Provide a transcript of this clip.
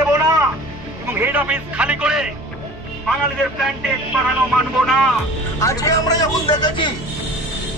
দেব না এবং head office খালি করে বাঙালিদের প্ল্যান্টে পাঠানো মানব না। আজকে আমরা যখন দেখেছি।